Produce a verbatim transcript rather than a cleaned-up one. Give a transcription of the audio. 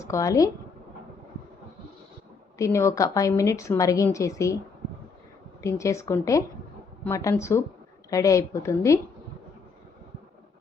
చేసుకోవాలి. దీన్ని ఒక five minutes మరిగించేసి దించేసుకుంటే mutton soup ready అయిపోతుంది.